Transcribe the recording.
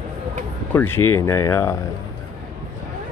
كل شيء هنايا.